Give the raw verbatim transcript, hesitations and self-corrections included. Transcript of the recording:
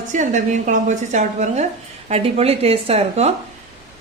வச்சு அந்த மீன் குழம்பு வச்சு சாப்பிட்டு பாருங்கள், அடிப்பொலி டேஸ்ட்டாக இருக்கும்.